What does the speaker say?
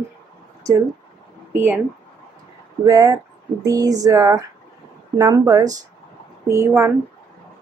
Till Pn, where these numbers P1,